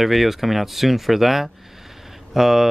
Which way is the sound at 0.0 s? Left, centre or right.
Centre.